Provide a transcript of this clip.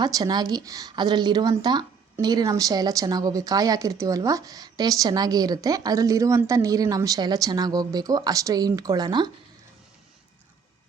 ಚೆನ್ನಾಗಿ ಅದರಲ್ಲಿರುವಂಥ ನೀರಿನ ಅಂಶ ಎಲ್ಲ ಚೆನ್ನಾಗಿ ಹೋಗ್ಬೇಕು. ಕಾಯಿ ಹಾಕಿರ್ತೀವಲ್ವ, ಟೇಸ್ಟ್ ಚೆನ್ನಾಗೇ ಇರುತ್ತೆ. ಅದರಲ್ಲಿರುವಂಥ ನೀರಿನ ಅಂಶ ಎಲ್ಲ ಚೆನ್ನಾಗಿ ಹೋಗಬೇಕು, ಅಷ್ಟು ಹಿಂಡ್ಕೊಳ್ಳೋಣ.